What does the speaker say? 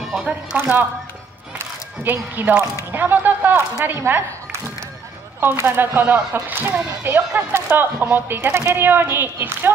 踊り子の元気の源となります。本場のこの徳島に来てよかったと思っていただけるように一生。